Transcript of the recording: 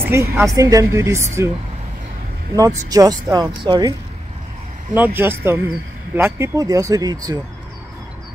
I've seen them do this too. Not just black people, they also do it too.